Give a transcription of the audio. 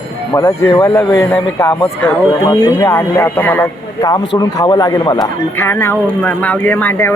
मला जेवायला वेळ नाही, मी कामच करतो. मग तुम्ही आणले, आता मला काम सोडून खावं लागेल मला. खा ना हो, माऊलीला मांड्यावर.